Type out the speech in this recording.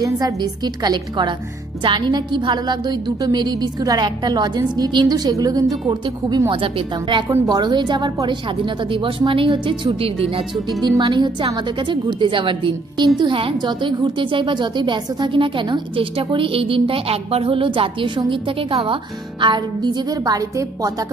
আর biscuit collect করা। জানি না কি ভালো লাগতো ওই দুটো মেরি বিস্কুট আর একটা লজেন্স নিয়ে, কিন্তু সেগুলো কিন্তু করতে খুবই মজা পেতাম। আর এখন বড় হয়ে যাওয়ার পরে স্বাধীনতা দিবস মানেই হচ্ছে ছুটির দিন, আর ছুটির দিন মানেই হচ্ছে আমাদের কাছে ঘুরতে যাওয়ার দিন। কিন্তু হ্যাঁ, যতই ঘুরতে যাই বা যতই ব্যস্ত থাকি না কেন, চেষ্টা করি এই দিনটায় একবার হলেও জাতীয় সঙ্গীতটাকে গাওয়া আর নিজেদের বাড়িতে পতাকা।